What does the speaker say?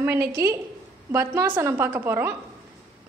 நம்ம இன்னைக்கு பத்மாசனம் பார்க்க போகிறோம்.